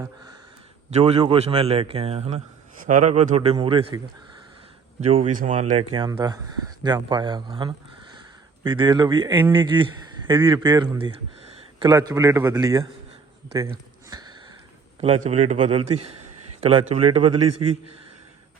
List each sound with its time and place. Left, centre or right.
0.9 s a man's voice: centre
14.1 s sniff: centre
15.3 s a man's voice: centre
17.5 s a man's voice: right